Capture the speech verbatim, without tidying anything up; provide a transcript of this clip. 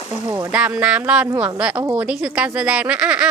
โอ้โห ดำน้ำลอดห่วงด้วย โอ้โห นี่คือการแสดงนะอ่ะอ่ะ